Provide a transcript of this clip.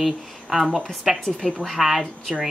What perspective people had during